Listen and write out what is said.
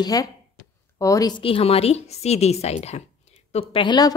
है और इसकी हमारी सीधी साइड है। तो पहला